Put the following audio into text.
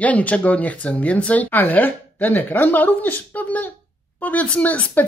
Ja niczego nie chcę więcej, ale ten ekran ma również pewne, powiedzmy,